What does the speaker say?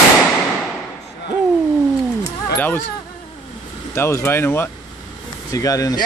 Ooh, that was right in what? You got it in the.